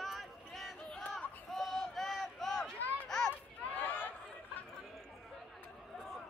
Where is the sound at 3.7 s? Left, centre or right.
Left.